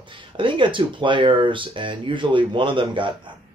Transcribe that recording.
I think you got two players, and usually one of them got